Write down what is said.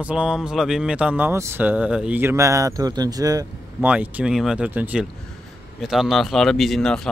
Salomatmisizlar, bugun metandamiz. 24 may 2024 yil. Metan narxlari, benzin narxlari.